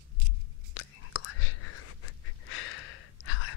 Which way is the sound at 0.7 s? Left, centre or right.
Left.